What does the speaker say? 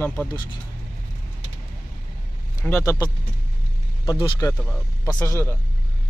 Нам подушки. У меня-то подушка этого пассажира.